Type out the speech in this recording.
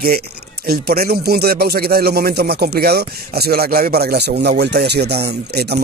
Que el ponerle un punto de pausa quizás en los momentos más complicados ha sido la clave para que la segunda vuelta haya sido tan.